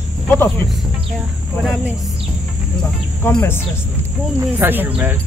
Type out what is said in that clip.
Both of you. Yeah, but I miss. Come mess first. Go mess. Cash you, man.